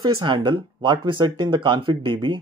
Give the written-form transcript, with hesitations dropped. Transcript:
Interface handle, what we set in the config DB,